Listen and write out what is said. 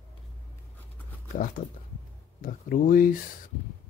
Carta da Cruz.